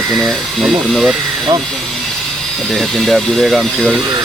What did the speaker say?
അദ്ദേഹത്തിനെ സ്നേഹിക്കുന്നവർ, അദ്ദേഹത്തിന്റെ അഭ്യുദയകാംക്ഷികൾ.